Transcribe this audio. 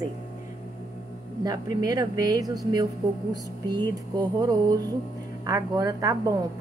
Na primeira vez os meus ficou cuspido, ficou horroroso. Agora tá bom.